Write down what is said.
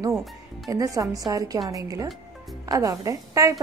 എന്ന് സംസാരിക്കുകയാണെങ്കിൽ അതവിടെ ടൈപ്പ്.